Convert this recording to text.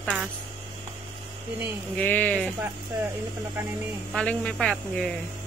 Atas. Ini. Nggih. Ini pendokan ini. Paling mepet nggih.